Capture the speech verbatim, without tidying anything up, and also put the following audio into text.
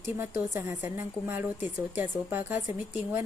ทิมโตสหสนังกุมารโรติโสจะโสปาคาสมิติงว